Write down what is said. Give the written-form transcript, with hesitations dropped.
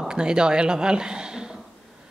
Vakna idag i alla fall.